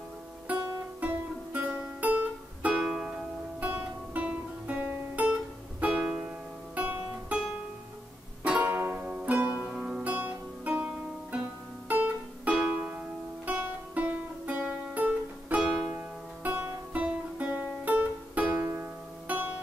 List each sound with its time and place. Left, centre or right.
1.0 s music: centre
2.8 s music: centre
3.6 s music: centre
8.5 s music: right
9.6 s music: centre
10.0 s music: centre
18.5 s music: right
19.2 s music: centre